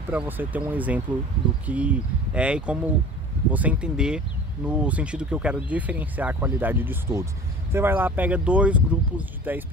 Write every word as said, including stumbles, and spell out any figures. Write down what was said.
Para você ter um exemplo do que é e como você entender no sentido que eu quero diferenciar a qualidade de estudos. Você vai lá, pega dois grupos de dez.